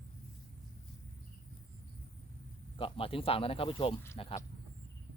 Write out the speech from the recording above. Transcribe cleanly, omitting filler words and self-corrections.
ก็มาถึงฝั่งแล้วนะครับผู้ชมนะครับ